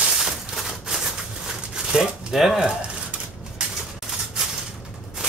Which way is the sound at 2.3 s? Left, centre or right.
Centre.